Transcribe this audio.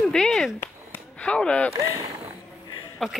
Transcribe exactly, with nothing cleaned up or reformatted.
Then, hold up. Okay.